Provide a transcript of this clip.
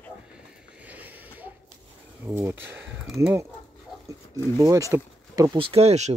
Вот. Но бывает, что пропускаешь и